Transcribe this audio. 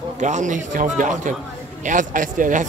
Gar nicht darauf geachtet. Erst als der das